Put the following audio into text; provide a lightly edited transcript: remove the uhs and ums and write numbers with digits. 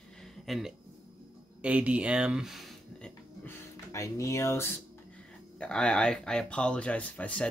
And ADM, Ineos. I apologize if I said